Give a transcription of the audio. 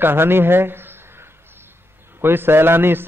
कहानी है, कोई सैलानी।